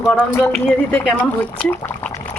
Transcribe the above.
গরম জল দিয়ে দিতে কেমন হচ্ছে।